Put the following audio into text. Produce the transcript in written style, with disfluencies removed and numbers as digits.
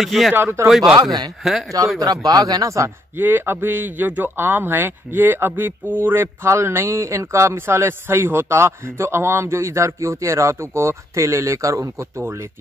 चारों तरफ बाग कोई बात नहीं है, चारों तरफ बाग है ना सर। ये अभी ये जो आम है, ये अभी पूरे फल नहीं इनका मिसाल सही होता तो अवाम जो इधर की होती है रातों को थैले लेकर उनको तोड़ लेती।